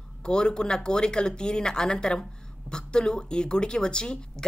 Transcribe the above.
కోరుకున్న కోరికలు తీరిన అనంతరం భక్తులు ఈ గుడికి వచ్చి.